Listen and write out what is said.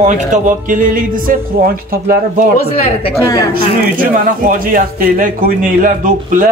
Qur'on kitob olib kelaylik desak, Qur'on kitoblari bor. O'zlarida kelgan. Shuning uchun mana hoji yaxtaklar, ko'ylaklar, do'ppilar.